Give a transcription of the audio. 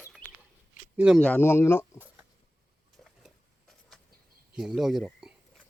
มีน้ำยาน่วงอยู่เนาะ แห้งเร็วอยู่ดอก